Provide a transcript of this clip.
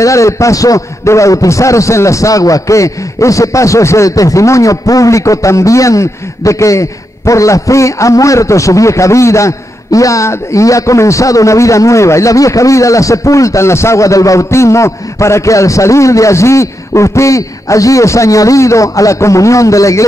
Dar el paso de bautizarse en las aguas, que ese paso es el testimonio público también de que por la fe ha muerto su vieja vida y ha comenzado una vida nueva. Y la vieja vida la sepulta en las aguas del bautismo para que al salir de allí, usted allí es añadido a la comunión de la iglesia.